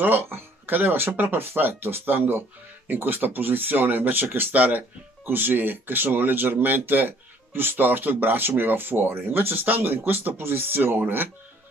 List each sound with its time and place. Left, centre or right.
0.0 s speech: right